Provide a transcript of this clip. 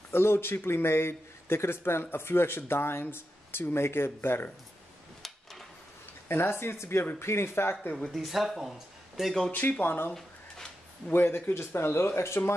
A little cheaply made. They could have spent a few extra dimes to make it better. And that seems to be a repeating factor with these headphones. They go cheap on them where they could just spend a little extra money.